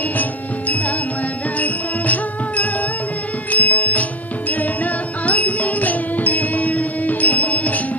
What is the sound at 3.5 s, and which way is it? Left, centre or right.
Music, left.